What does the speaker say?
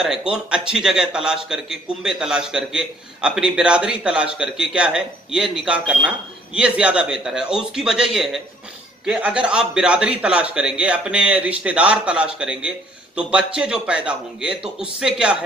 है, कौन अच्छी जगह तलाश करके, कुंबे तलाश करके, अपनी बिरादरी तलाश करके क्या है ये निकाह करना ये ज्यादा बेहतर है। और उसकी वजह यह है कि अगर आप बिरादरी तलाश करेंगे, अपने रिश्तेदार तलाश करेंगे, तो बच्चे जो पैदा होंगे तो उससे क्या है।